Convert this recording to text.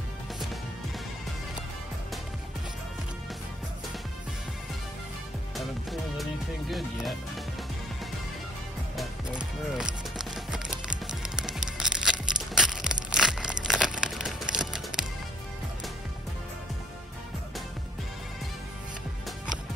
Haven't pulled anything good yet. Halfway through.